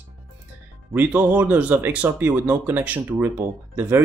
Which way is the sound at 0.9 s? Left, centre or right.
Centre.